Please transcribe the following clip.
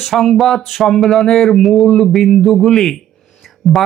সংবাদ সম্মেলনের মূল বিন্দুগুলি।